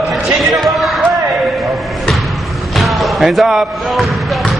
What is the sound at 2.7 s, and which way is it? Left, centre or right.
Basketball bounce, centre.